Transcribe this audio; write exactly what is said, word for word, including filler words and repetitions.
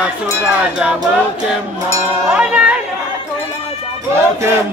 Atụrụ aja bụ oke mmụọ. Onye na-atụrụ aja bụ Oke.